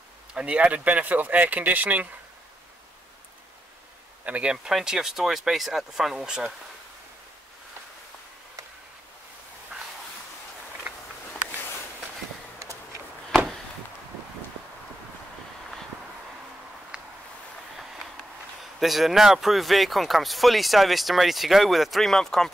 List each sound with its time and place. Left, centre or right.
0.3 s speech: centre
4.3 s speech: centre
18.6 s speech: centre